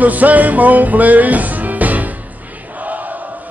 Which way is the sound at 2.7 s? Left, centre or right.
Right.